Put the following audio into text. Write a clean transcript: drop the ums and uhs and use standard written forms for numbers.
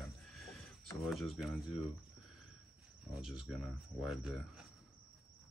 So what I'm just gonna do, I'm just gonna wipe the